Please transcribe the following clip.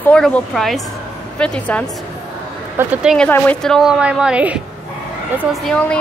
Affordable price, 50 cents. But the thing is, I wasted all of my money. This was the only